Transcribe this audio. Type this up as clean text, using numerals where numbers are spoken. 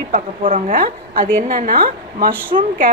பார்க்க போகிறோங்க. அது என்னன்னா மஷ்ரூம்.